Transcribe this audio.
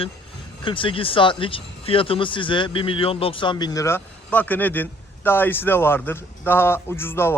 48 saatlik fiyatımız size 1 milyon 90 bin lira. Bakın edin. Daha iyisi de vardır. Daha ucuz da.